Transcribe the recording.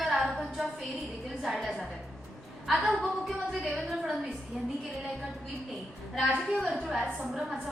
आरोपांच्या फेरी देखील जाळल्या जात आहेत. आता उपमुख्यमंत्री देवेंद्र फडणवीस यांनी केलेल्या एका ट्विटने राजकीय वर्तुळात संभ्रमाचं.